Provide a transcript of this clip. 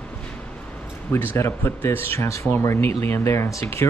We just got to put this transformer neatly in there and secure.